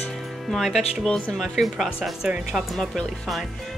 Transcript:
My vegetables in my food processor and chop them up really fine.